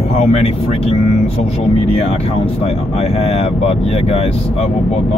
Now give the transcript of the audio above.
How many freaking social media accounts I have, but yeah guys, I will put